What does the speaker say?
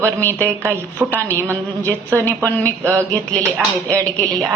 मी इथे काही फुटाणे म्हणजे चणे पण मी घेतलेले आहेत, ॲड केलेले.